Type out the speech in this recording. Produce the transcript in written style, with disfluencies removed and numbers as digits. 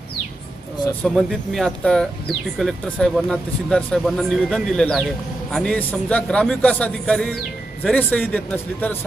संबंधित मी आत्ता deputy collector साहेबांना, तहसीलदार साहेबांना निवेदन दिलेलं आहे आणि समजा ग्रामविकास अधिकारी जरी सही देत नसली तर.